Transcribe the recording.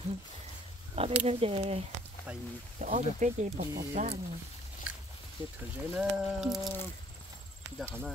Ở bên đây để ở cái bên gì bọc bọc ra. Cái thời gian nó.